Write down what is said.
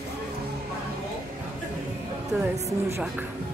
Tutaj jest Snežak.